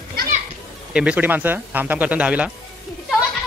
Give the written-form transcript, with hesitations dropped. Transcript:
टेंबेसकोटी माणसं थांब थांब करतात दहावीला.